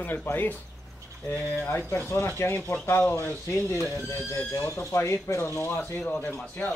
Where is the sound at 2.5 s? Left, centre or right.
Centre; by 5.8 s left.